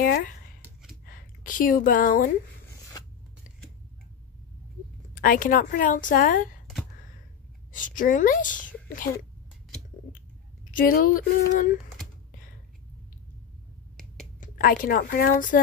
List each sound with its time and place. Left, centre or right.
0.0 s speech: left
5.1 s a woman's voice: left
7.7 s speech: left
10.7 s a woman's voice: left
14.4 s a woman's voice: left